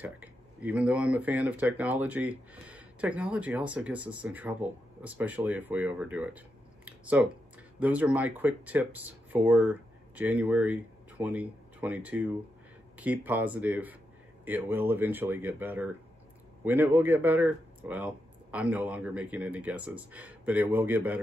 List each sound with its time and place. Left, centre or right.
0.0 s speech: centre